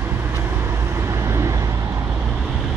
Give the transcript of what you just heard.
(no speech)